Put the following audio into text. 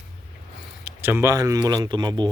Tsambahan mo lang tumabuhay.